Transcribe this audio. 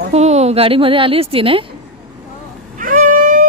हो, गाडीमध्ये आलीच ती नाही.